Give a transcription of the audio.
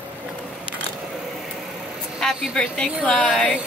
Happy birthday, Clark.